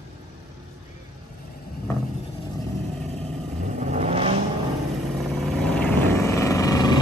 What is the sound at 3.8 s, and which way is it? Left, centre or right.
Vehicle, right.